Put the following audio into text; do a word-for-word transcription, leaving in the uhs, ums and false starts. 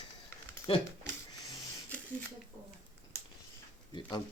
Patricia Gold. I